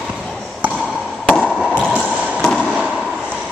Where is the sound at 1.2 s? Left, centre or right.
Centre.